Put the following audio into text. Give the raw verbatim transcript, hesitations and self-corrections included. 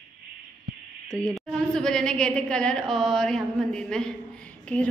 तो ये हम सुबह लेने गए थे कलर और यहाँ पे मंदिर में।